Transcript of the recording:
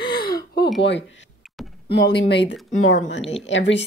Oh boy. Molly made more money. Every